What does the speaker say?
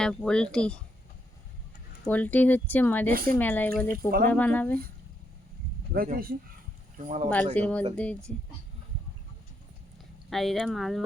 হ্যাঁ, poultry poultry হচ্ছে মারেছে মেলায় বলে পোকড়া বানাবে বালতির মধ্যে যে। আর এরা মাছ।